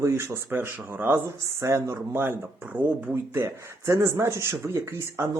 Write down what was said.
Вийшло з першого разу, все нормально, пробуйте. Це не значить, що ви якийсь